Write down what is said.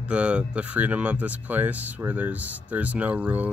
The freedom of this place where there's no rules.